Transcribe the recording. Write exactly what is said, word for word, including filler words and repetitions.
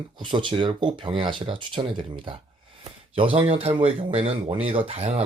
국소치료를 꼭 병행하시라 추천해드립니다. 여성형 탈모의 경우에는 원인이 더 다양하고